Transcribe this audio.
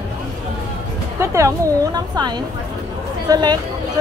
ก๋วยเตี๋ยวหมูน้ำใส เส้นเล็ก